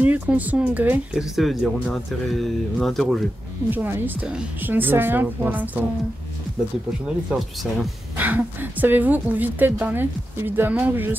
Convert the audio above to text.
Contre son gré. Qu'est-ce que ça veut dire? On a interrogé. Une journaliste. Je ne sais rien pour l'instant. Bah t'es pas journaliste alors tu sais rien. Savez-vous où vit Ted Barnett? Évidemment que je